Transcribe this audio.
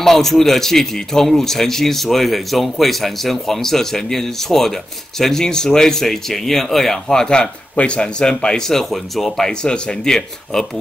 冒出的气体通入澄清石灰水中会产生黄色沉淀是错的。澄清石灰水检验二氧化碳会产生白色混浊、白色沉淀，而不。